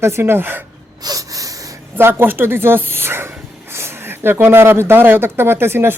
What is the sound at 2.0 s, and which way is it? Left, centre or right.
Speech, right.